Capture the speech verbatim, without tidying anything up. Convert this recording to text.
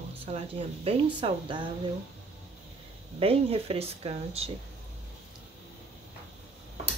Saladinha bem saudável, bem refrescante.